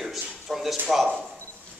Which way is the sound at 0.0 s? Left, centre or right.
Centre.